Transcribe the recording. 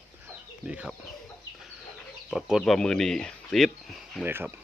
นี่ครับ ปรากฏว่ามื้อนี้ติดนี่ครับ